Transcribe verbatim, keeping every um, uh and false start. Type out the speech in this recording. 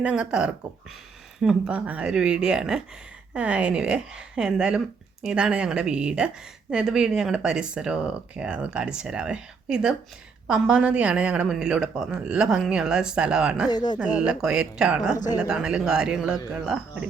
അങ്ങ് തകർക്കും. അപ്പോൾ ആ ഒരു വീഡിയോ ആണ്. എനിവേ, എന്തായാലും ഇതാണ് ഞങ്ങളുടെ വീട്. ഇത് വീട് ഞങ്ങളുടെ പരിസരമൊക്കെ കാണിച്ചു തരാവേ. ഇത് പമ്പാ നദിയാണ് ഞങ്ങളുടെ മുന്നിലൂടെ പോകുന്നത്. നല്ല ഭംഗിയുള്ള സ്ഥലമാണ്, നല്ല കൊയറ്റാണ്, നല്ല തണലും കാര്യങ്ങളൊക്കെ ഉള്ള അടി.